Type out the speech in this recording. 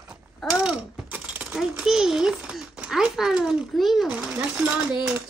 Oh, like these. I found one green one. That's not it.